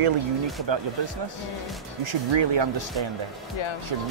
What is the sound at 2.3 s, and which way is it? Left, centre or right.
Speech, right.